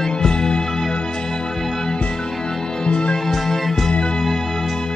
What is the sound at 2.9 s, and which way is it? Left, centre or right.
Music, left.